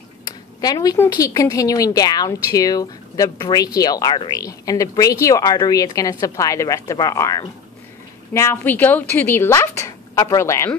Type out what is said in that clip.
Then we can keep continuing down to the brachial artery, and the brachial artery is going to supply the rest of our arm. Now if we go to the left upper limb,